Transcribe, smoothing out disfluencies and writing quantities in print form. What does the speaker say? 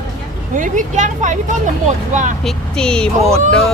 เฮ้ยพริกย่างไฟพี่ต้นหมดว่ะ พริกจีหมดเด้อ